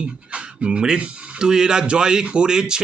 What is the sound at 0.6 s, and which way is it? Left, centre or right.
Speech, centre.